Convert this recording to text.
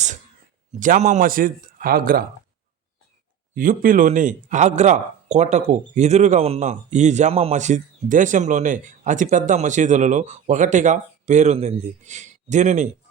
జామా మసీద్, ఆగ్రా. యూపీలోని ఆగ్రా కోటకు ఎదురుగా ఉన్న ఈ జామా మసీద్ దేశంలోనే అతిపెద్ద మసీదులలో ఒకటిగా పేరొందింది. దీనిని.